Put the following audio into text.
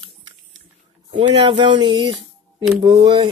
When I found these, the boy.